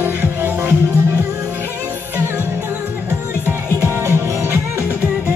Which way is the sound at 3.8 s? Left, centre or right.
Right.